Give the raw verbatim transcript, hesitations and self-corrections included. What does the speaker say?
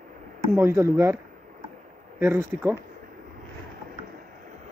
Un bonito lugar, es rústico.